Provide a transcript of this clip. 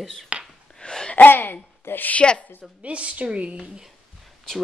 And the chef is a mystery to